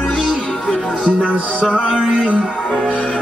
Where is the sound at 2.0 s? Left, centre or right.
Right.